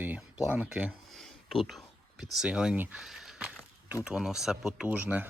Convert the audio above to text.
Планки тут підсилені, тут воно все потужне.